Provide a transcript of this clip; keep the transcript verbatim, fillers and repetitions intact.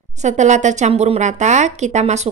Setelah tercampur merata, kita masukkan